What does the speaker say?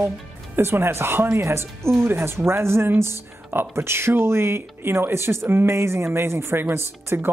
This one has honey, it has oud, it has resins, patchouli. You know, it's just amazing, amazing fragrance to go.